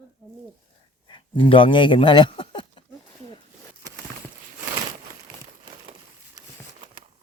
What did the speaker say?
เอามีด ดอกใหญ่ขึ้นมาแล้ว มีด